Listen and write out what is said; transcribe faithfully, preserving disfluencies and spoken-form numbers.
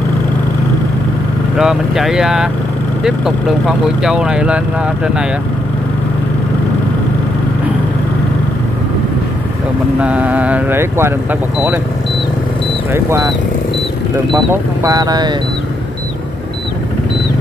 Rồi mình chạy uh, tiếp tục đường Phan Bội Châu này lên uh, trên này. Rồi mình uh, rẽ qua đường Tân Bạch Hổ đi, rẽ qua đường ba mươi mốt tháng ba đây.